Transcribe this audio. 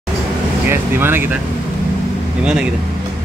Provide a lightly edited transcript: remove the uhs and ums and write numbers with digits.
Guys, di mana kita? Di mana kita?